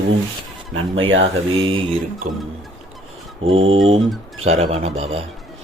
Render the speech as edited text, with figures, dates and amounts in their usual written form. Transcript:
நன்மையாகவே இருக்கும். ஓம் சரவண பவ.